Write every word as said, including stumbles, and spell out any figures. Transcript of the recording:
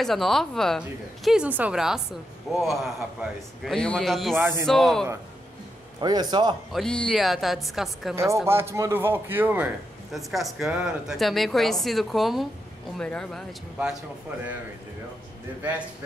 Coisa nova? Diga. O que é isso no seu braço? Porra, rapaz. Ganhei Olha uma tatuagem isso. nova. Olha só. Olha, tá descascando. É o Batman do Val Kilmer. Tá descascando, tá Também conhecido como o melhor Batman. Batman Forever, entendeu? The best.